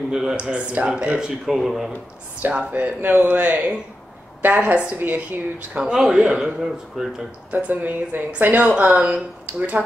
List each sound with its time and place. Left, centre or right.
0.1 s speech: centre
0.5 s speech: right; by 1.9 s centre
2.4 s speech: right
4.9 s speech: right
5.9 s speech: centre
7.5 s speech: right